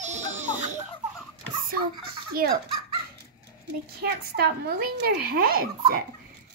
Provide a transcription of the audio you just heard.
So cute. They can't stop moving their heads.